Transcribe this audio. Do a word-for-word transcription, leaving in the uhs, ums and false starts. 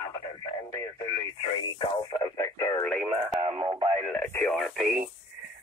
India Zulu three Golf Victor Lima, uh, mobile Q R P.